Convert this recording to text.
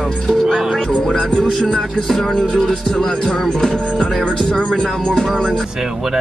So what I do should not concern you, do this till I turn blue. Not Erick Sermon, not more Merlin. So what I